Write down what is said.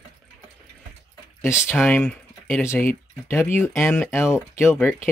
This time, it is a WML Gilbert